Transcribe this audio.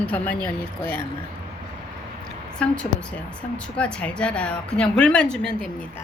더 많이 열릴 거예요 아마. 상추 보세요. 상추가 잘 자라요. 그냥 물만 주면 됩니다.